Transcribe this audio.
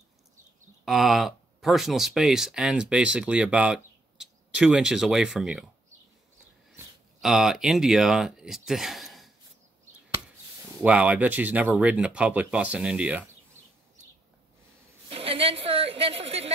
Personal space ends basically about 2 inches away from you. India, wow, I bet she's never ridden a public bus in India. And then for good